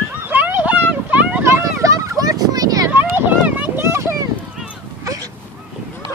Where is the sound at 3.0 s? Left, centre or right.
Right.